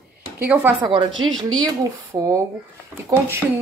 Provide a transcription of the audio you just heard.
O que que eu faço agora? Desligo o fogo e continuo.